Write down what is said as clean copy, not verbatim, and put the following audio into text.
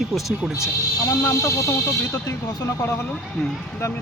কি কোশ্চেন করেছে? আমার নামটা প্রথমত ভিতর থেকে ঘোষণা করা হলো। দিয়ে আমি।